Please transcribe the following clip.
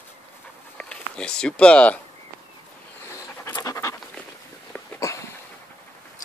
Ja, super.